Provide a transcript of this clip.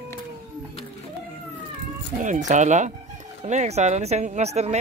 Nagsala? Ano yung sala ni Master na?